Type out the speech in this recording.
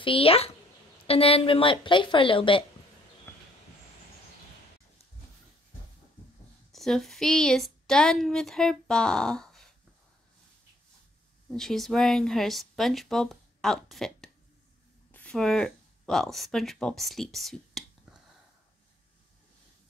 Sophia, and then we might play for a little bit. Sophia's done with her bath and she's wearing her SpongeBob outfit for, well, SpongeBob sleep suit.